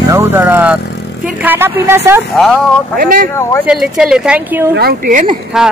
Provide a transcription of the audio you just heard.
9 दाड़ा। फिर खाना पीना सब? हाँ, चलिए चलिए, thank you. है ना? हाँ।